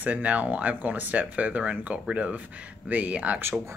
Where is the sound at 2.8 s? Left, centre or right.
Right.